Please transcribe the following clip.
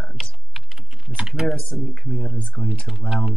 This comparison command is going to allow